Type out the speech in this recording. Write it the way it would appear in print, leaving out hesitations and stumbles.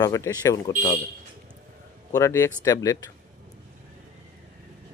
পেটে সেবন করতে হবে। কোরাডিএক্স ট্যাবলেট।